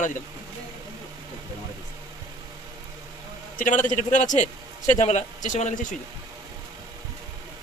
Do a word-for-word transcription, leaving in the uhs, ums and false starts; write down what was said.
দিলাম। যেটা বানাতে যেটা টুকরা পাচ্ছে সে ঝামেলা, চেষ্টা বানালে শেষ হয়ে যায়।